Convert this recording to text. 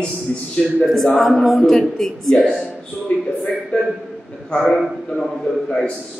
Decisions that the government took. Unwanted things. Yes. So it affected the current economical crisis.